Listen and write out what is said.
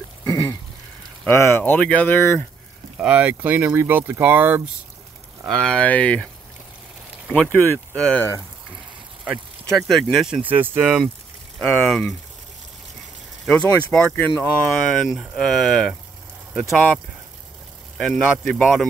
Altogether, I cleaned and rebuilt the carbs. I went through, I checked the ignition system. It was only sparking on the top and not the bottom.